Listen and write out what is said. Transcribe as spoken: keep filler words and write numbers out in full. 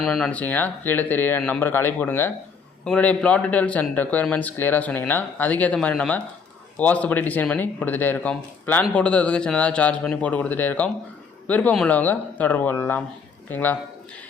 நினச்சிங்கன்னா கீழே தெரியிற நம்பருக்கு அழைப்பு கொடுங்க. உங்களுடைய plot details and requirements கிளியராக சொன்னீங்கன்னா அதுக்கேற்ற மாதிரி நம்ம வாஸ்துப்படி டிசைன் பண்ணி கொடுத்துட்டே இருக்கோம். பிளான் போட்டு அதுக்கு சின்னதாக சார்ஜ் பண்ணி போட்டு கொடுத்துட்டே இருக்கோம். விருப்பம் உள்ளவங்க தொடர்பு கொள்ளலாம். ஓகேங்களா?